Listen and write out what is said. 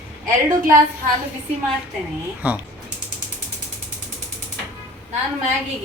2 glass ಹಾಲು ಬಿಸಿ ಮಾಡ್ತೇನೆ. ನಾನು ಮ್ಯಾಗಿಗೆ.